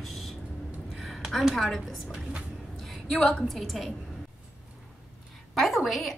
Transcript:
I'm proud of this one. You're welcome, TaeTae. By the way,